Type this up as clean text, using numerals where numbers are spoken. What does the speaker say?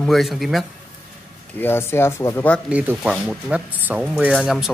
cm. Thì xe phù hợp với các bác đi từ khoảng 1m65.